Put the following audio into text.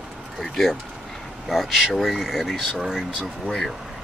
Again, not showing any signs of wear.